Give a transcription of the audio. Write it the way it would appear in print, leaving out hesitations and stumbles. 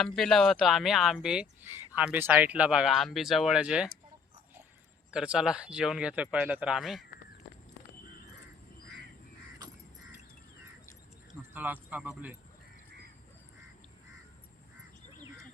आंबीला होतो आम्ही. आंबी आंबी साईडला बघा, आंबी जवळच आहे. तर चला जेवण घेतोय पहिलं तर आम्ही. मस्त लागता बबले.